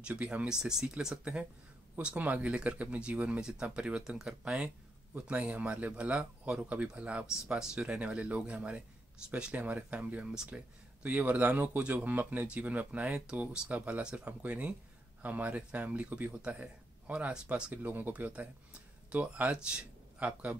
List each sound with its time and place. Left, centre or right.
0.0 s speech: centre